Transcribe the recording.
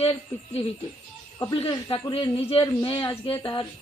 পিতৃভিটে কপিল ঠাকুরের নিজের মেয়ে আজকে তার।